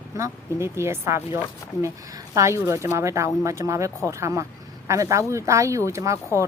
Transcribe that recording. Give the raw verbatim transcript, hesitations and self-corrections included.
နော်ဒီနေ့တည်းစပြီးတော့ဒီမဲ့သားကြီးကိုတော့ကျမပဲတာဝန်မှာကျမပဲခေါ်ထားမှာ။ဒါပေမဲ့သားဘူးသားကြီးကိုကျမခေါ်။